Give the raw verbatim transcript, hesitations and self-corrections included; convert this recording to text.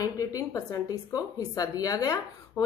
Eighteen percent इसको हिस्सा दिया गया। और।